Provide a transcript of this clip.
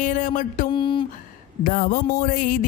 நேரமட்டும் தவமுறை.